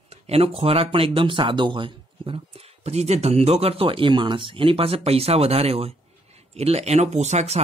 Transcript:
એનો ખોરાક પણ એકદમ સાદો હોય, બરાબર. પછી જે ધંધો કરતો હોય એ માણસ, એની પાસે પૈસા વધારે હોય એટલે એનો પોશાક.